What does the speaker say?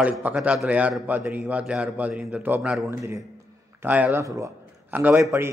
அவளுக்கு பக்கத்தாத்துல யார் இருப்பா தெரியும், இவாத்தில் யார் இருப்பா தெரியும், இந்த தோப்பனாருக்கு ஒன்றும் தெரியாது. தாயார் தான் சொல்லுவாள், அங்கே போய் படி.